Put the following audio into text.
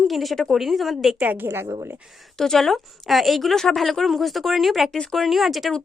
কিন্তু সেটা করিনি, তোমাদের দেখতে একঘেয়ে লাগবে বলে। তো চলো এইগুলো সব ভালো করে মুখস্থ করে নিও, প্র্যাকটিস করে নিও, আর যেটার